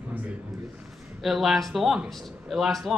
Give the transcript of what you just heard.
It lasts the longest. It lasts the longest.